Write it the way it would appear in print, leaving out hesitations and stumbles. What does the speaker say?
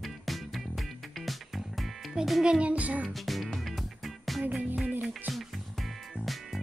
Pwedeng ganyan siya. Or ganyan na diretso.